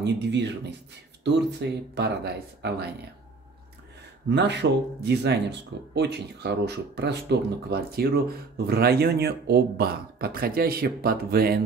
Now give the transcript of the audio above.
Недвижимость в Турции, Парадайз Алания. Нашел дизайнерскую, очень хорошую, просторную квартиру в районе Оба, подходящую под ВН.